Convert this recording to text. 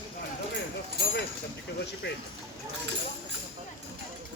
Завис, там тільки зачепись.